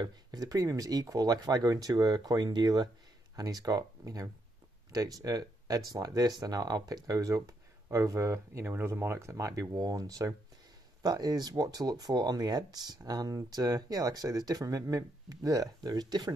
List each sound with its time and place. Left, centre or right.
0.0 s speech: right
3.3 s speech: right